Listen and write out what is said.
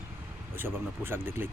ওইসব আপনার পোশাক দেখলে।